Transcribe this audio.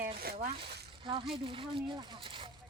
งแต่ว่าเราให้ดูเท่านี้แหละค่ะ